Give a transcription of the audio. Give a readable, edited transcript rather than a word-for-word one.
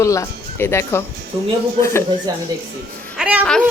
এই দেখো। তুমি আপু প্রচুর খাইছি, আমি দেখছি। আরে আপু।